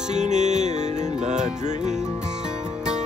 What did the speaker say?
Seen it in my dreams.